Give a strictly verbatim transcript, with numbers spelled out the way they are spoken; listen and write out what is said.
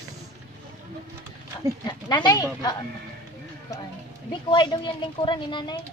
Nanay, ah, kuan. Bi, kuhay daw yan lingkuran ni nanay.